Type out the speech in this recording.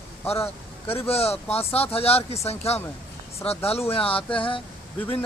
और करीब 5-7 हजार की संख्या में श्रद्धालु यहाँ आते हैं। विभिन्न।